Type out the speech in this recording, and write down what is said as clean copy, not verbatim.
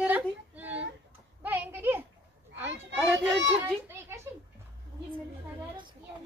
በይ እንግዲህ አንቺ ኧረ ተይ አንቺ እርጂኝ። ጠይቀሽኝ።